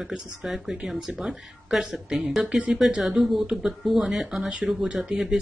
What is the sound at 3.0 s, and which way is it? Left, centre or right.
Speech, centre.